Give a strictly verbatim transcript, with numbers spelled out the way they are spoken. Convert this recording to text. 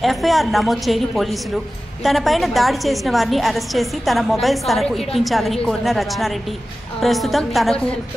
FIR నమోదు చేయని పోలీసులు. తనపైన దాడి చేసిన వారిని అరెస్ట్ చేసి తన మొబైల్స్ తనకు ఇప్పించాలని కోరిన రచనారెడ్డి. ప్రస్తుతం తనకు